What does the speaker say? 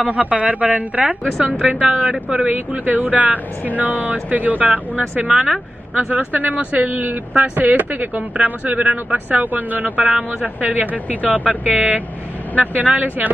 Vamos a pagar para entrar, que son 30 dólares por vehículo y te dura, si no estoy equivocada, una semana. Nosotros tenemos el pase este que compramos el verano pasado cuando no parábamos de hacer viajecitos a parques nacionales. Se llama